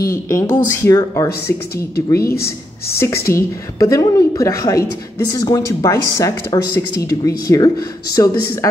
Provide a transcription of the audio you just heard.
The angles here are 60 degrees, 60, but then when we put a height, this is going to bisect our 60 degree here. So this is